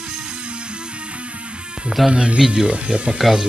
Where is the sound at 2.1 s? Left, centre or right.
Right.